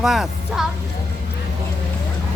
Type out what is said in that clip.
Mas.